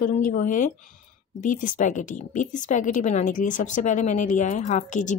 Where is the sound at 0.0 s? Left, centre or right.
Left.